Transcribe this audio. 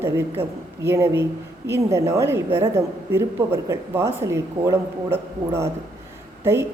தவிர்க்கவும். எனவே இந்த நாளில் விரதம் இருப்பவர்கள் வாசலில் கோலம் போடக்கூடாது. தை.